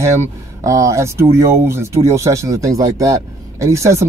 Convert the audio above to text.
Him at studios and studio sessions and things like that. And he said some